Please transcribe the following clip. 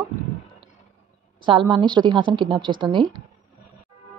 సల్మాన్ని Shruti Haasan kidnap చేస్తుంది.